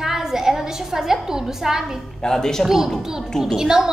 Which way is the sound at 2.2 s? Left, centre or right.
Centre.